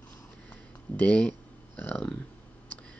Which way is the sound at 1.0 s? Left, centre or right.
Centre.